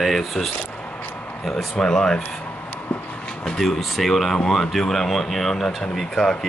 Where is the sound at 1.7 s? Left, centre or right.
Centre.